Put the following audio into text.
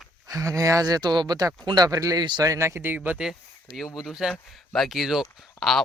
અને આજે તો બધા કુંડા ભરી લેવી, સણી નાખી દેવી બધે, તો એવું બધું છે. બાકી જો આ.